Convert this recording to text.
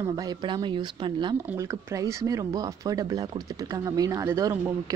நம்ம பயப்படாமல் யூஸ் பண்ணலாம். உங்களுக்கு ப்ரைஸுமே ரொம்ப அஃபோர்டபுளாக கொடுத்துட்ருக்காங்க. மெயினாக அதுதான் ரொம்ப முக்கியம்.